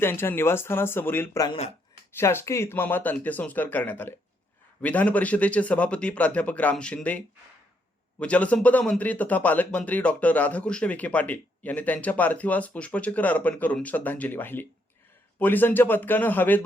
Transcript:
त्यांच्या निवासस्थानासमोरील प्रांगणात शासकीय इतमामात अंत्यसंस्कार करण्यात आले. विधान परिषदेचे सभापती प्राध्यापक राम शिंदे व जलसंपदा मंत्री तथा पालकमंत्री डॉक्टर राधाकृष्ण विखे पाटील यांनी त्यांच्या पार्थिवास पुष्पचक्र अर्पण करून श्रद्धांजली वाहिली. पोलिसांच्या पथकानं हवेत.